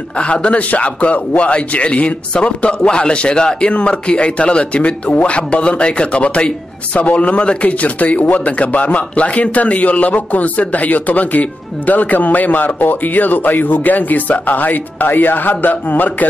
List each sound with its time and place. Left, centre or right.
0.2 s a man's voice: left